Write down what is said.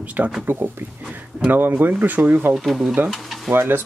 Started to copy. Now I'm going to show you how to do the wireless.